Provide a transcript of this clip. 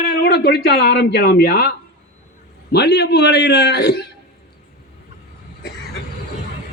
கூட தொழிற்சாலை ஆரம்பிக்கலாம்யா. மல்லிகைப்பூ விளையிற.